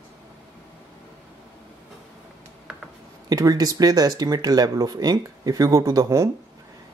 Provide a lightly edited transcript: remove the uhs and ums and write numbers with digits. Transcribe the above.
It will display the estimated level of ink. If you go to the home,